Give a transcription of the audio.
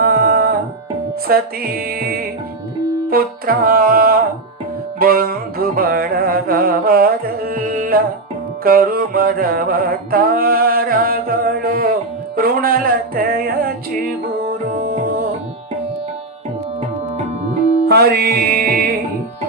ಸತಿ ಪುತ್ರ ಬಂಧು ಬಳಗವದೆಲ್ಲ ಕರುಮದವತಾರಗಳು ಋಣಲತೆಯ ಚಿಗುರು. ಹರಿ.